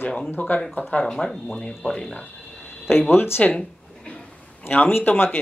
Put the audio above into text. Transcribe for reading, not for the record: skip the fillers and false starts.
যায়, অন্ধকারের কথা আর আমার মনে পড়ে না। তাই বলছেন আমি তোমাকে।